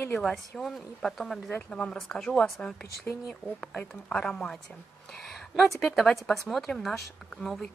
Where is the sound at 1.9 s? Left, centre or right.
Centre.